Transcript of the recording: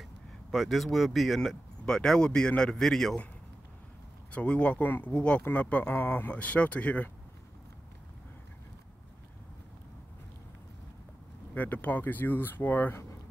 But this will be but that would be another video. So we walking up a shelter here that the park is used for.